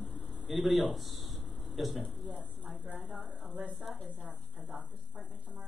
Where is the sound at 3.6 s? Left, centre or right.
Centre.